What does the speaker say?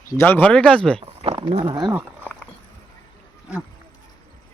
জাল ঘরে রেখে আসবে? না না, না।